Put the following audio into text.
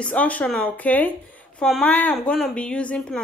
It's optional, okay? For mine, I'm gonna be using